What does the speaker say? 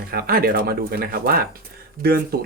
นะครับเดี๋ยวเรามาดูกันนะครับว่าเดือนตุ